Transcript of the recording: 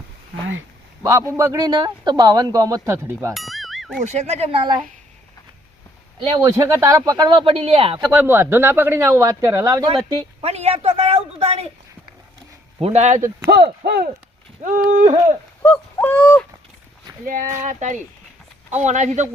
બાપુ બગડી ને તો 52 ગોમ જ થથડી પાસ. ઓશે કે જેમ ના લાય? એટલે ઓછે કે તારા પકડવા પડી લે, કોઈ વાંધો ના પકડીને આવું વાત કરે. લાવજે બત્તી. પણ યાર તો કરાવું તું તાણી. ભૂંડ આયો તો ફ, ફ, ઉ, હ. એટલે તારી આ ઓનાથી તો.